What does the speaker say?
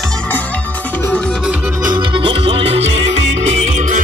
Um sonho de menina.